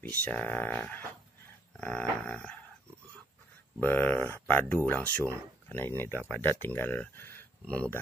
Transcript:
Bisa berpadu langsung, karena ini udah padat, tinggal memudah.